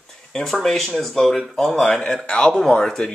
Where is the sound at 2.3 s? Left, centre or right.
Left.